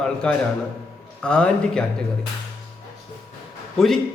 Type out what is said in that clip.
ആൾക്കാരാണ് anti category.